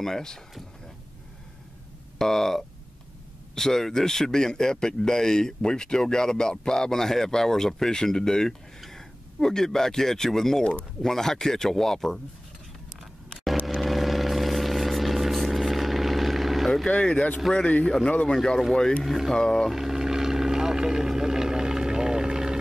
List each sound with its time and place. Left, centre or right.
0.0 s speech: centre
2.1 s speech: centre
13.3 s vehicle: centre
16.9 s speech: centre
18.2 s speech: centre
19.0 s speech: centre
19.3 s speech: centre
19.7 s vehicle: centre